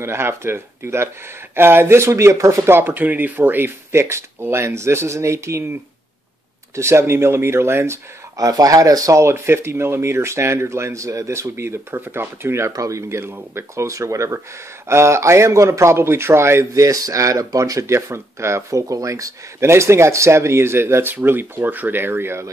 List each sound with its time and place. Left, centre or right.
0.0 s speech: right
2.8 s speech: right
6.7 s speech: right
8.4 s speech: right
9.2 s speech: right
12.7 s speech: right
13.1 s speech: right
16.7 s speech: right
19.7 s speech: right